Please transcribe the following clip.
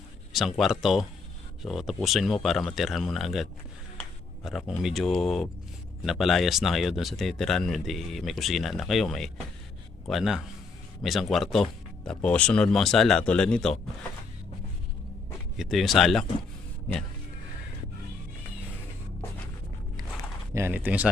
Isang kwarto. So tapusin mo para matirhan mo na agad. Para kung medyo napalayas na kayo doon sa tinitirhan mo, di may kusina na kayo, may kuha na, may isang kwarto. Tapos sunod mo ang sala tulad nito. Ito yung sala ko. Yan. Yan, ito yung sala.